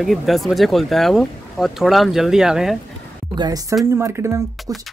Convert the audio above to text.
कि 10 बजे खुलता है वो, और थोड़ा हम जल्दी आ गए हैं। गाइस सरोजिनी मार्केट में हम कुछ।